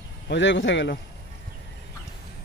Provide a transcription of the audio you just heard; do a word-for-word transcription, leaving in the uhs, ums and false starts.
অজয় কোথায় গেল?